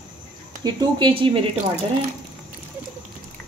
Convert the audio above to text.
ये 2 kg मेरे टमाटर हैं।